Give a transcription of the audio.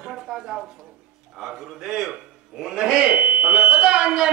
પડતા જાઓ છો. હા ગુરુદેવ, હું નહીં, તમે બધા અન્યાય.